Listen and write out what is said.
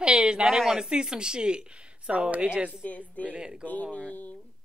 page. Now they want to see some shit. So it just really had to go hard.